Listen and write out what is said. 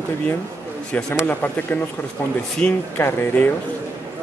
Bien, si hacemos la parte que nos corresponde sin carrereos.